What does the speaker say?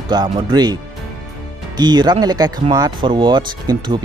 Luka Modric. Ki rang le kai khmat forwards kin thup.